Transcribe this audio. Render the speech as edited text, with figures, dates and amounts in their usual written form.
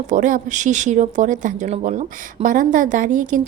পরে আবার শিশিরও পরে, তার জন্য বললাম বারান্দায় দাঁড়িয়ে কিন্তু।